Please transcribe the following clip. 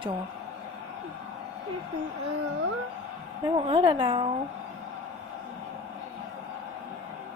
Chuột. Mấy con ếch. Mấy con ếch ở đâu?